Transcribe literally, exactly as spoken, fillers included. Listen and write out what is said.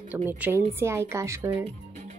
तो मैं ट्रेन से आई काशगर।